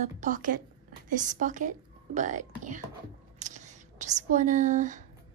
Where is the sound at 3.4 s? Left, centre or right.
Right.